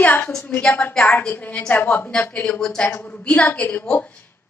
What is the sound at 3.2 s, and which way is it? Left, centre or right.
Speech, centre.